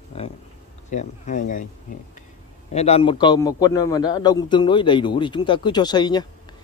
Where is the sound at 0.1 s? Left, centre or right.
Left.